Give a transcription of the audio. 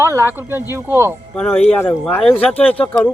લાખ રૂપિયા જીવ ખો. પણ યાર વાયુ છે તો એ તો કરવું.